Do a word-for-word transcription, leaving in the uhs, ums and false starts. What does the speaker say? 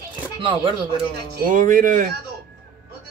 No me acuerdo, pero. Oh, mira.